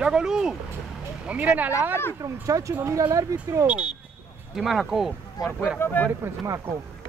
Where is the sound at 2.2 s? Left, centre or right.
Right.